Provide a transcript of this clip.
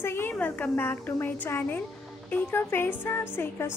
Again welcome back to my channel. एक बार फिर से आप सभी का।